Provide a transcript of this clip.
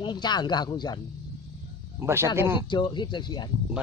Wong canggah aku jan. Mbah Satim Sido sian. Mbah.